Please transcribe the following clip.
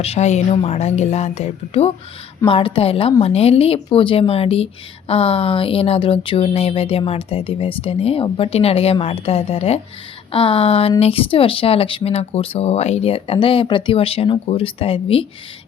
ವರ್ಷ ಏನೂ ಮಾಡೋಂಗಿಲ್ಲ ಅಂತ ಹೇಳ್ಬಿಟ್ಟು ಮಾಡ್ತಾಯಿಲ್ಲ. ಮನೆಯಲ್ಲಿ ಪೂಜೆ ಮಾಡಿ ಏನಾದರೂ ಒಂಚೂರು ನೈವೇದ್ಯ ಮಾಡ್ತಾಯಿದ್ದೀವಿ ಅಷ್ಟೇ. ಒಬ್ಬಟ್ಟಿನ ಅಡುಗೆ ಮಾಡ್ತಾಯಿದ್ದಾರೆ. ನೆಕ್ಸ್ಟ್ ವರ್ಷ ಲಕ್ಷ್ಮಿನ ಕೂರಿಸೋ ಐಡಿಯಾ, ಅಂದರೆ ಪ್ರತಿ ವರ್ಷವೂ ಕೂರಿಸ್ತಾ ಇದ್ವಿ.